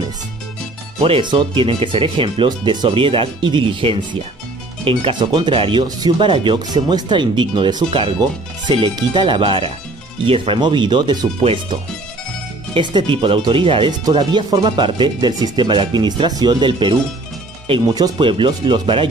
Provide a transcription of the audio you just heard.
Por eso tienen que ser ejemplos de sobriedad y diligencia. En caso contrario, si un Barayoc se muestra indigno de su cargo, se le quita la vara y es removido de su puesto. Este tipo de autoridades todavía forma parte del sistema de administración del Perú. En muchos pueblos, los